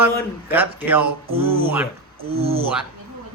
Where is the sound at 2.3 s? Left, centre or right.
Centre.